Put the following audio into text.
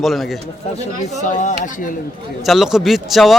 বলেন আগে। 420 চাওয়া, 80 হলে বিক্রি হবে। 4 লক্ষ 20 চাওয়া।